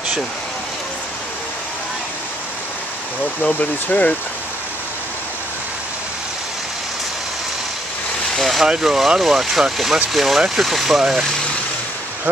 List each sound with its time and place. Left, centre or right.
3.5 s speech: left
8.4 s vehicle: centre
8.6 s speech: centre